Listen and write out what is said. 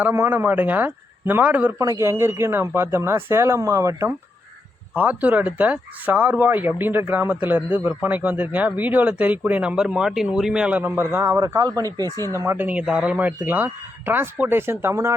தரமான மாடுங்க. இந்த மாடு விற்பனைக்கு எங்கே இருக்குன்னு நாம் பார்த்தோம்னா சேலம் மாவட்டம் ஆத்தூர் அடுத்த சார்வாய் அப்படின்ற கிராமத்திலேருந்து விற்பனைக்கு வந்திருக்குங்க. வீடியோவில் தெரியக்கூடிய நம்பர் மாட்டின் உரிமையாளர் நம்பர் தான். அவரை கால் பண்ணி பேசி இந்த மாட்டை நீங்கள் தாராளமாக எடுத்துக்கலாம். டிரான்ஸ்போர்ட்டேஷன் தமிழ்நாடு.